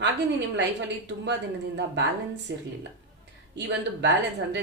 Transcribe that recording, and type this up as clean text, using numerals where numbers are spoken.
ಹಾಗೆಯೇ ನಿಮ್ಮ ಲೈಫಲ್ಲಿ ತುಂಬ ದಿನದಿಂದ ಬ್ಯಾಲೆನ್ಸ್ ಇರಲಿಲ್ಲ. ಈ ಒಂದು ಬ್ಯಾಲೆನ್ಸ್ ಅಂದರೆ